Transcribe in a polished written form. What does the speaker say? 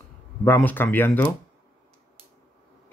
Vamos cambiando.